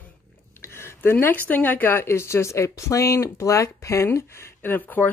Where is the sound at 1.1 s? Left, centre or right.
Left.